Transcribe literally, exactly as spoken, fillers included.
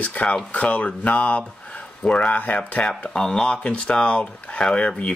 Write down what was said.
It's called colored knob, where I have tapped unlock installed. However, you